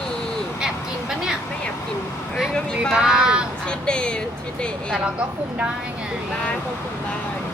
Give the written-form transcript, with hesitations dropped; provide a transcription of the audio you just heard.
แอบกินปะเนี่ย ไม่แอบกินเอ้ยก็มี มีบ้าง บ้าง cheat day cheat day เอง แต่เราก็คุมได้ไง คุมได้ควบคุมได้